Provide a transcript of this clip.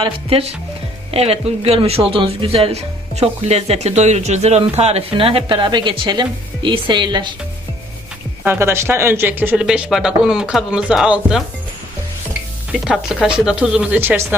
Tariftir. Evet, bu görmüş olduğunuz güzel, çok lezzetli, doyurucu zironun tarifine hep beraber geçelim. İyi seyirler. Arkadaşlar, öncelikle şöyle 5 bardak unumu kabımıza aldım. Bir tatlı kaşığı da tuzumuzu içerisine.